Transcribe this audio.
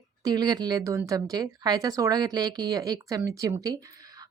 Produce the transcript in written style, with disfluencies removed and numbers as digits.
तीळ घेतलेले 2 चमचे, खायचा सोडा घेतले एक चिमटी.